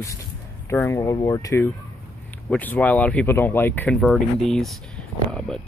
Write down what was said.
During World War II, which is why a lot of people don't like converting these, but.